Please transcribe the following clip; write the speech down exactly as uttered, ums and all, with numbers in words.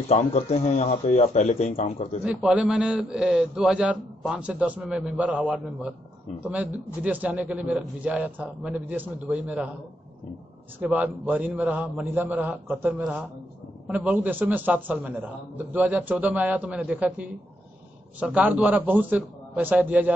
काम करते हैं यहाँ पे या पहले कहीं काम करते थे? नहीं, पहले मैंने दो हज़ार पाँच से दस में मैं मेंबर रहा, वार्ड मेंबर। तो मैं विदेश जाने के लिए मेरा वीजा आया था। मैंने विदेश में दुबई में रहा, इसके बाद बहरीन में रहा, मनीला में रहा, कतर में रहा। मैंने बहुत देशों में सात साल मैंने रहा। जब दो हज़ार चौदह में आया तो मैंने देखा कि सरकार द्वारा बहुत से पैसा दिया जा।